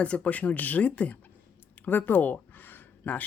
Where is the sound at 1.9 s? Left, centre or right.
Left.